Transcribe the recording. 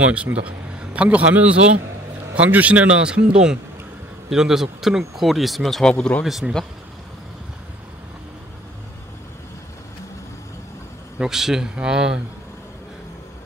하겠습니다. 판교 가면서 광주 시내나 삼동 이런 데서 트는 콜이 있으면 잡아보도록 하겠습니다. 역시.